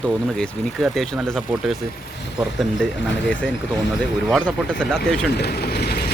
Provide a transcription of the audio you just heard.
തോന്നുന്നു കേസ്. വിനിക്ക് അത്യാവശ്യം നല്ല സപ്പോർട്ടേഴ്സ് പുറത്തുണ്ട് എന്നാണ് കേസ് എനിക്ക് തോന്നുന്നത്. ഒരുപാട് സപ്പോർട്ടേഴ്സ് അല്ല, അത്യാവശ്യമുണ്ട്.